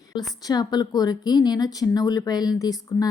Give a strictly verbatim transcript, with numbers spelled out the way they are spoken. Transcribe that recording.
పులస చేపల కూరకి నేను చిన్న ఉల్లిపాయలను తీసుకున్నాను.